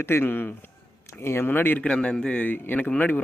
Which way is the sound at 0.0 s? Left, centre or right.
Left.